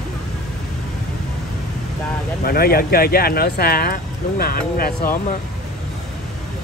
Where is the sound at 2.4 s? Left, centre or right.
Left.